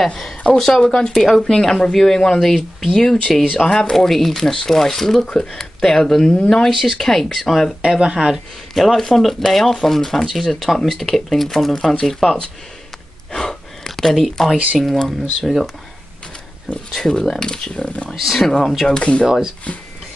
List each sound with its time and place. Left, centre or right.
0.6 s speech: centre
7.9 s speech: centre
8.7 s speech: centre
13.3 s gasp: centre
14.8 s speech: centre
16.7 s speech: centre
18.1 s speech: centre
18.9 s speech: left
19.2 s speech: centre